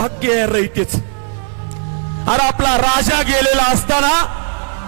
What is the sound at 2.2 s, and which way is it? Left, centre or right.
Speech, centre.